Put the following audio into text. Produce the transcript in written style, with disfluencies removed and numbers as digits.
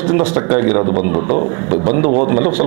Stuck ಆಗಿರೋದು ಬಂದ್ಬಿಟ್ಟು ಬಂದು ಹೋದ್ಮೇಲೆ ಸ್ವಲ್ಪ.